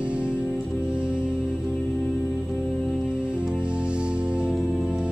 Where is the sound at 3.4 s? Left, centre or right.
Centre.